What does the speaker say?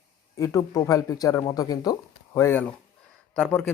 YouTube profile পিকচারের মতো কিন্তু হয়ে গেল। তারপর।